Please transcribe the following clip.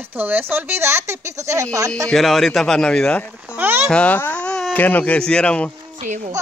Todo eso, olvídate, pisto, te hace falta. ¿Qué era ahorita para Navidad? ¿Ah? ¿Qué no quisiéramos? Sí, vos.